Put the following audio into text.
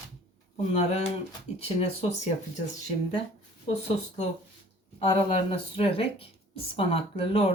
Bunların içine sos yapacağız şimdi. O soslu aralarına sürerek ıspanaklı lor.